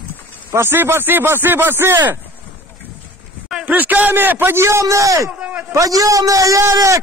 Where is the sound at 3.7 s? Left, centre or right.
Right.